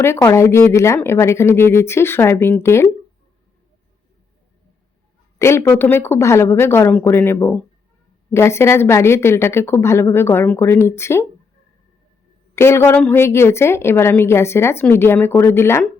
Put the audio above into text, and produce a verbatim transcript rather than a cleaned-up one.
করে কড়াই দিয়ে দিলাম। এবার এখানে দিয়ে দিচ্ছি সয়াবিন তেল। তেল প্রথমে খুব ভালোভাবে গরম করে নেব। গ্যাসের আঁচ বাড়িয়ে তেলটাকে খুব ভালোভাবে গরম করে নিচ্ছি। তেল গরম হয়ে গিয়েছে, এবার আমি গ্যাসের আঁচ মিডিয়ামে করে দিলাম।